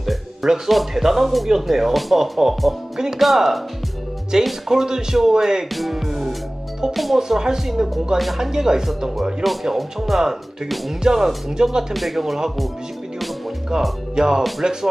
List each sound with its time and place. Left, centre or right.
0.0 s music: centre
0.7 s speech: centre
4.3 s speech: right
5.7 s speech: centre
7.2 s speech: centre
9.4 s speech: centre
11.1 s speech: centre
11.9 s speech: centre
13.7 s speech: right